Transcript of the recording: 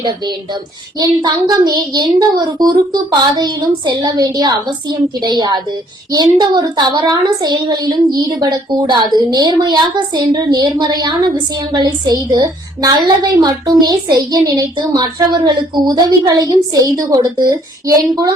வேண்டும். என் தங்கமே, எந்த ஒரு குறுக்கு பாதையிலும் செல்ல வேண்டிய அவசியம் கிடையாது. எந்த ஒரு தவறான செயல்களிலும் ஈடுபடக்கூடாது. நேர்மையாக சென்று நேர்மறையான விஷயங்களை செய்து நல்லதை மட்டுமே செய்ய நினைத்து மற்றவர்களுக்கு உதவிகளையும் செய்து கொடுத்து என்.